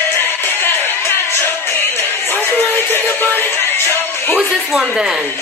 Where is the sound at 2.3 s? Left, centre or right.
Left.